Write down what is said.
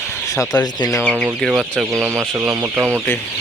27 দিনে আমার মুরগির বাচ্চাগুলো মাশাআল্লাহ মোটামুটি।